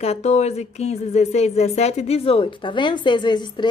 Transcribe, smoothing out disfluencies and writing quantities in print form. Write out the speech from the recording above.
14, 15, 16, 17, 18. Tá vendo? 6 vezes 3.